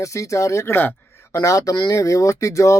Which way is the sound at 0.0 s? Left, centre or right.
Left.